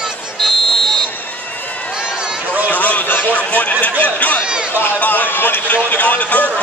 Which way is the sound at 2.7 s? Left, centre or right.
Left.